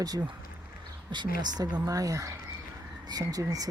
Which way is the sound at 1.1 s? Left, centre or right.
Right.